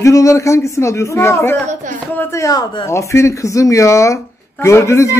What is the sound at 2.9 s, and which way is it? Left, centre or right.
Speech, left.